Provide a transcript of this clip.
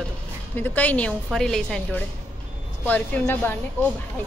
મેં તો કંઈ નહીં, હું ફરી લઈશ એની જોડે પરફ્યુમના બહાને. ઓ ભાઈ.